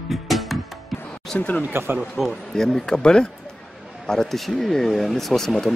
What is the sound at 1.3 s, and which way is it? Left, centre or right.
Speech, centre.